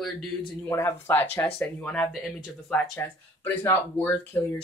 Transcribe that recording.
Dudes and you want to have a flat chest and you want to have the image of the flat chest, but it's not worth killing